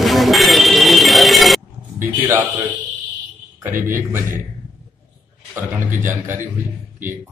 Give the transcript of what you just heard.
बीती रात करीब 1 बजे प्रकरण की जानकारी हुई कि एक।